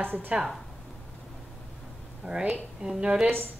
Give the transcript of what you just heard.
Acetal. All right, and notice